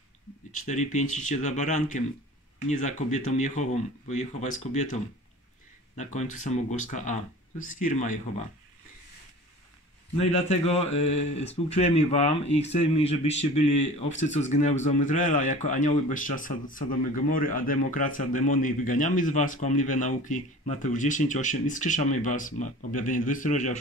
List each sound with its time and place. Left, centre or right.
0.7 s a man's voice: left
10.1 s a man's voice: centre